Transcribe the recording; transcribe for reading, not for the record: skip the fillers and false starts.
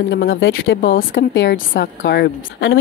Nga mga vegetables compared sa carbs. Ano.